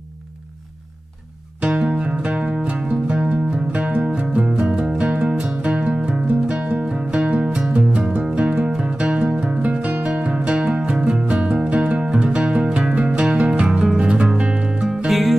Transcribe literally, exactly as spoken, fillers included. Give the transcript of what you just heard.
You.